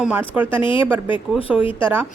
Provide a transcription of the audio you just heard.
ಮಾಡಿಸ್ಕೊಳ್ತಾನೇ ಬರಬೇಕು. ಸೊ ಈ ಥರ.